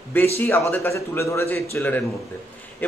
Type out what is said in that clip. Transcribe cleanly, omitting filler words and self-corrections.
বেশি আমাদের কাছে তুলে ধরেছে এই ট্রেলারের মধ্যে।